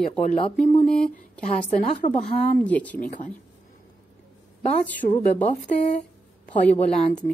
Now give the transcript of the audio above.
قلاب می‌مونه که هر سه نخ رو با هم یکی می‌کنیم. بعد شروع به بافت پای بلند.